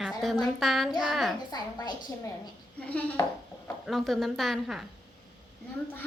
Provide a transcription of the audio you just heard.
เติมน้ำตาลค่ะ เดี๋ยวจะใส่ลงไปไอ้เค็มเลยเหรอเนี่ย ลองเติมน้ำตาลค่ะ น้ำตา